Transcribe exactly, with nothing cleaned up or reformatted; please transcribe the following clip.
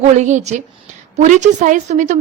गोळी घ्यायची. पुरीची साईज तुम्ही.